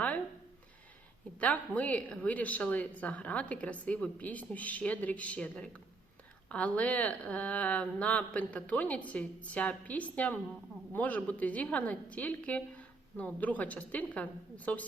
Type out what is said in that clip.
І так, ми вирішили заграти красиву пісню «Щедрик, щедрик». Але на пентатоніці ця пісня може бути зіграна тільки, друга частинка зовсім.